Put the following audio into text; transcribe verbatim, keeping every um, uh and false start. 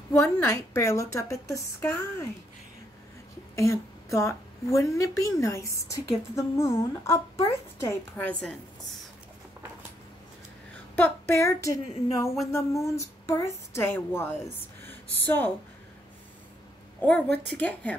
One night, Bear looked up at the sky and thought, wouldn't it be nice to give the moon a birthday present? But Bear didn't know when the moon's birthday was, so, or what to get him.